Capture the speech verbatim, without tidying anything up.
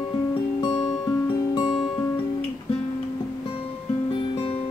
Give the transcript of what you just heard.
(no speech)